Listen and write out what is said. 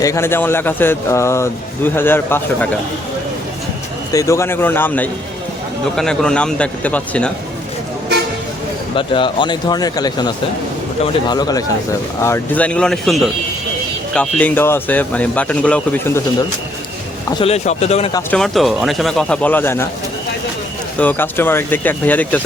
এখানে যেমন লেখা আছে 2500 টাকা। তো এই দোকানে কোনো নাম নাই, দোকানে কোনো নাম দেখতে পাচ্ছি না, বাট অনেক ধরনের কালেকশন আছে, মোটামুটি ভালো কালেকশন আছে। আর ডিজাইনগুলো অনেক সুন্দর, কাফলিং দেওয়া আছে, মানে বাটনগুলোও খুবই সুন্দর সুন্দর। আসলে সবচেয়ে দোকানে কাস্টমার তো অনেক সময় কথা বলা যায় না, তো কাস্টমার দেখতে এক ভাইয়া দেখতেছে।